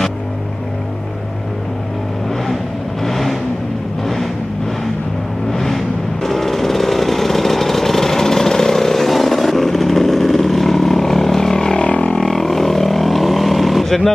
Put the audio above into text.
Żegnamy.